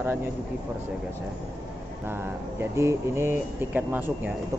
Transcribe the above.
Acaranya Jukiverse ya guys ya. Nah, jadi ini tiket masuknya itu.